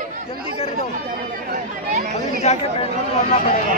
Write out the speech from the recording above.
जल्दी कर दो, अभी जाके पेट्रोल भरना पड़ेगा।